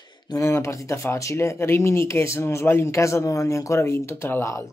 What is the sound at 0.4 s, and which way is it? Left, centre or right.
Speech, left.